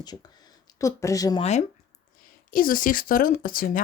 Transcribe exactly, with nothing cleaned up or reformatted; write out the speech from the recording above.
Тут прижимаємо і з усіх сторон оцю.